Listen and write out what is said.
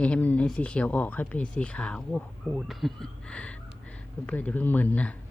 ให้มันไอ้สีเขียวออกให้เป็นสีขาวโอ้พูด เพื่อนๆอย่าเพิ่งมึนนะ